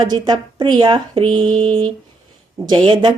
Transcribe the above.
जितप्रिया ह्री। Zayed.